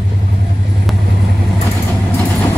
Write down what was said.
(no speech)